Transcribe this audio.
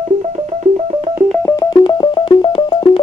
(no speech)